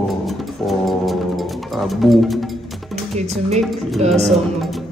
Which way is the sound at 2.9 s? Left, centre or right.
Right.